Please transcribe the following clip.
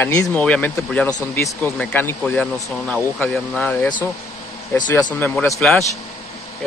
Mecanismo, obviamente, pues ya no son discos mecánicos, ya no son agujas, ya no nada de eso. Eso ya son memorias flash.